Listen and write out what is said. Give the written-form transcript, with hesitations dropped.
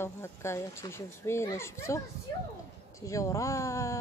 هكايا تيجيو زوينين، شفتوا تيجيو.